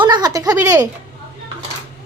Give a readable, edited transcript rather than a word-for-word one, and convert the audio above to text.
না হাতে খাবি রে?